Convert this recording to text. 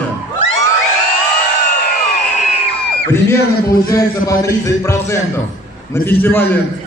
Примерно получается по 30%. На фестивале.